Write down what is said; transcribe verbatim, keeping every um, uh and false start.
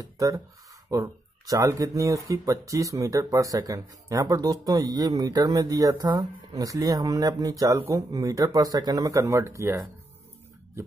और चाल कितनी है उसकी, पच्चीस मीटर पर सेकंड। यहाँ पर दोस्तों ये मीटर में दिया था, इसलिए हमने अपनी चाल को मीटर पर सेकंड में कन्वर्ट किया है। ये।